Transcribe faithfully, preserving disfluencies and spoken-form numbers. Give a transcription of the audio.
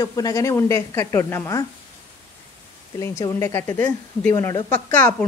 ಉಪ್ಪುನಗನೆ ಉಂಡೆ ಕಟ್ಟೋಡು ನಮ್ಮ. ಇಂಚ ಉಂಡೆ ಕಟ್ಟದು ದಿವನೋಡು ಪಕ್ಕ ಆಪುಂಡು.